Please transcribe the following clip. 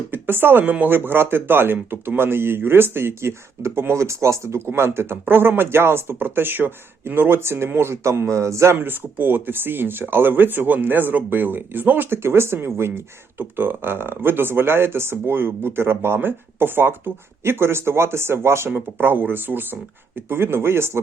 Підписали, ми могли б грати далі. Тобто в мене є юристи, які допомогли б скласти документи там про громадянство, про те, що інородці не можуть там землю скуповувати, все інше. Але ви цього не зробили. І знову ж таки, ви самі винні. Тобто ви дозволяєте собою бути рабами по факту і користуватися вашими по праву ресурсами. Відповідно, ви є слабкі.